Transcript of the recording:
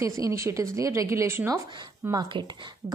Initiatives लिए? Regulation of market.